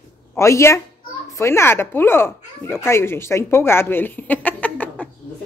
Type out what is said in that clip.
Olha, foi nada, pulou. Miguel caiu, gente, tá empolgado ele.